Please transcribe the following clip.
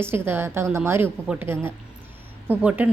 டேஸ்ட்டுக்கு தகுந்த மாதிரி உப்பு போட்டுக்கோங்க. உப்பு போட்டு.